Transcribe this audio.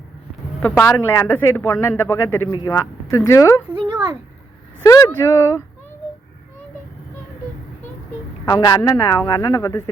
இப்போ பாருங்களேன், அந்த சைடு போனா இந்த பக்கம் திரும்பிக்குவான். சுஜு, சுஜு, அவங்க அண்ணனை பார்த்து.